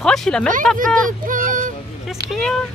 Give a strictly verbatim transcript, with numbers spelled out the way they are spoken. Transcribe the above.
Proche, il a même pas peur. Qu'est-ce qu'il y a?